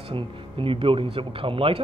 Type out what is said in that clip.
And the new buildings that will come later.